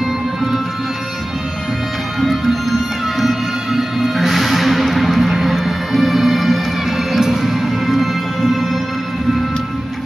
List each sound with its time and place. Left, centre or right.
0.0 s music: centre
2.1 s music: centre